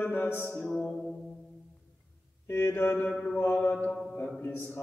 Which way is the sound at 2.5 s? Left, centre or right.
Left.